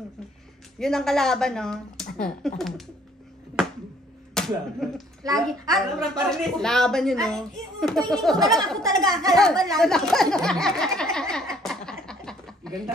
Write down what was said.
Yun ang kalaban, no? Lagi. Ah, Alam na parinis. Laban yun, no? Ay, tuwing linggo na lang ako talaga ang kalaban lagi. Ganda.